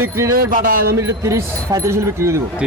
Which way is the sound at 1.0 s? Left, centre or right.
Right.